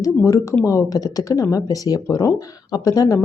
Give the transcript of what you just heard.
முறுக்கு மாவு பதத்துக்கு நம்ம பிசைய போகிறோம். அப்போ தான் நம்ம